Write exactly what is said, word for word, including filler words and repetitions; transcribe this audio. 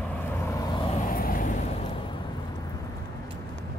(no speech)